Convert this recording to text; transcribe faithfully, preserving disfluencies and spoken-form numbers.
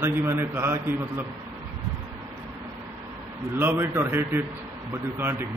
कि मैंने कहा कि मतलब you love it or hate it, but you can't.